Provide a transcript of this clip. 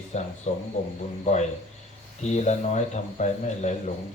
สั่งสมบ่มบุญบ่อย ทีละน้อยทำไปไม่ไหลหลง